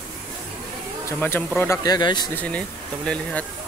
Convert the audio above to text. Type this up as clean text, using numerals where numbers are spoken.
Macam-macam produk ya guys di sini. Kita boleh lihat.